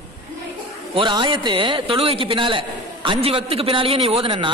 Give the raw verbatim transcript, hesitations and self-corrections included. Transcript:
ஒரு ஆயத்து தொழுகைக்கு பின்னால அஞ்சு வக்துக்கு பின்னாலேயே நீ ஓதுனா.